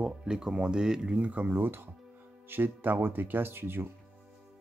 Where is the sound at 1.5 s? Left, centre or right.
Right.